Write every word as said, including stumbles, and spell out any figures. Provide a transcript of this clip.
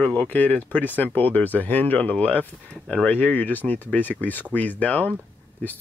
Located, it's pretty simple. There's a hinge on the left, and right here you just need to basically squeeze down. These